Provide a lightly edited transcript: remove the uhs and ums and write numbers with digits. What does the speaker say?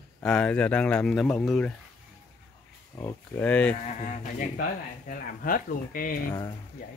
À, giờ đang làm nấm bào ngư đây. Ok. Thời gian tới là em sẽ làm hết luôn cái.